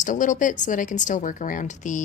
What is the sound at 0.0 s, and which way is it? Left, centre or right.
Speech, left.